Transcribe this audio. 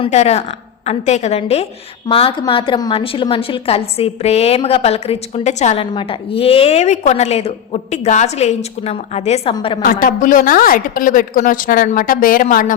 ఉంటారు అంతే కదండి. మాకు మాత్రం మనుషులు మనుషులు కలిసి ప్రేమగా పలకరించుకుంటే చాలన్నమాట. ఏవి కొనలేదు, ఒట్టి గాజులు వేయించుకున్నాము, అదే సంబరం. ఆ టబ్బులోన అరటిపళ్ళు పెట్టుకుని వచ్చినాడు అనమాట. బేరం ఆడినాం.